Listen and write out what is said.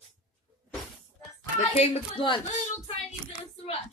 They came with lunch. Little tiny bit of sriracha.